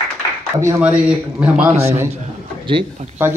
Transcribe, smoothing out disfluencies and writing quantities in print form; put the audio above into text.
अभी हमारे एक मेहमान आए हैं जी।